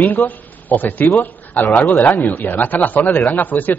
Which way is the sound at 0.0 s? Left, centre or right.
Left.